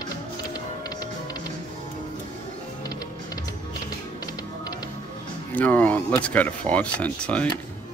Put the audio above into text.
Alright, let's go to 5 cents, eh?